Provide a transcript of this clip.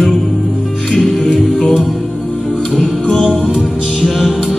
Khi đời con không có cha.